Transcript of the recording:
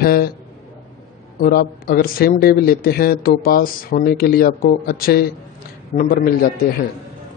है और आप अगर सेम डे भी लेते हैं तो पास होने के लिए आपको अच्छे नंबर मिल जाते हैं।